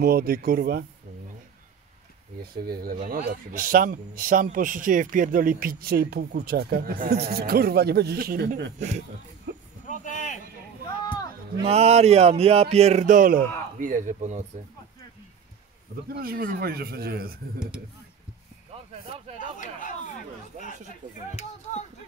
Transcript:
Młody, kurwa. I jeszcze wiesz, lewa noga przede wszystkim. Sam po szycie wpierdoli pizzę i pół kurczaka. Kurwa, nie będzie silny. Marian, ja pierdolę. Widać, że po nocy. No dopiero żeśmy go chwalić, że wszędzie jest.